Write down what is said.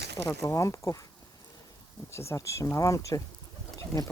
Sporo gołąbków. Się zatrzymałam, czy nie.